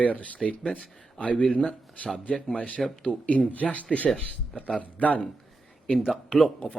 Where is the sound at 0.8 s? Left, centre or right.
Left.